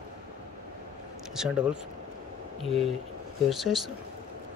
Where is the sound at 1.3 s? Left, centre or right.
Centre.